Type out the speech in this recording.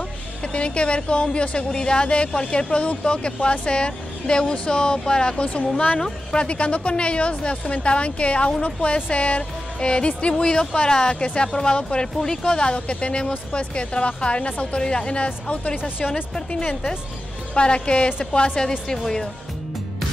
Que tienen que ver con bioseguridad de cualquier producto que pueda ser de uso para consumo humano. Platicando con ellos, nos comentaban que aún no puede ser distribuido para que sea aprobado por el público, dado que tenemos pues que trabajar en las autorizaciones pertinentes para que se pueda ser distribuido.